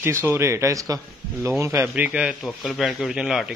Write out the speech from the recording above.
300 rate है इसका। Loan fabric है, तवक्कल ब्रांड के ओरिजिनल आर्टिकल।